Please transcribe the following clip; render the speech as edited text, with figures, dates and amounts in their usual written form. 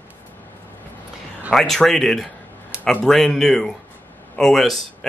I traded a brand new OS